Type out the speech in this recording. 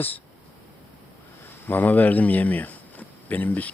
Mama verdim, yemiyor. Benim.